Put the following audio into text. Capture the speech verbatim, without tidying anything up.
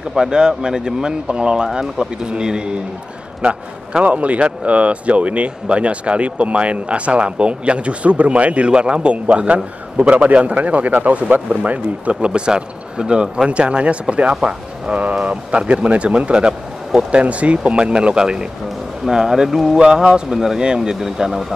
Kepada manajemen pengelolaan klub itu hmm. sendiri. Nah, kalau melihat uh, sejauh ini banyak sekali pemain asal Lampung yang justru bermain di luar Lampung, bahkan Betul. beberapa di antaranya kalau kita tahu Sobat bermain di klub-klub besar. Betul. Rencananya seperti apa uh, target manajemen terhadap potensi pemain-pemain lokal ini? Nah, ada dua hal sebenarnya yang menjadi rencana utama.